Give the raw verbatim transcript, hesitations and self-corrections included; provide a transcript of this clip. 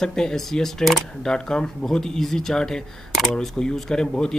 सकते हैं S C S trade dot com, बहुत ही ईजी चार्ट है और इसको यूज़ करें, बहुत ही।